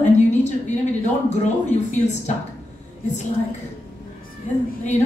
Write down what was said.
And you need to, when you don't grow, you feel stuck. It's like,